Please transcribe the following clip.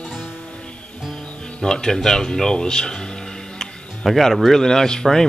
Not $10,000. I got a really nice frame.